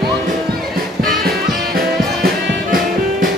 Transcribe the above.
(no speech)